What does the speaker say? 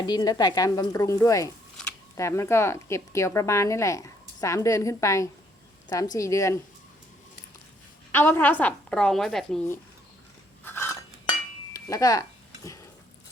ดินแล้วแต่การบำรุงด้วย แต่มันก็เก็บเกี่ยวประมาณนี่แหละ3 เดือนขึ้นไป3-4 เดือน เอามะพร้าวสับรองไว้แบบนี้ แล้วก็